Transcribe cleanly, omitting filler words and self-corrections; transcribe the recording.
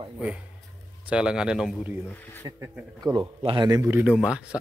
Wih, celengane nang mburi ngono. Iku lho, lahane mburi omah.